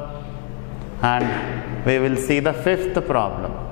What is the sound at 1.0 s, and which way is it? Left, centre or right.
A man's voice, centre.